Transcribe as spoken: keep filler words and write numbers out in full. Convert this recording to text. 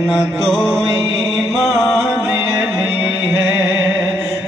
न तो ईमान अली है।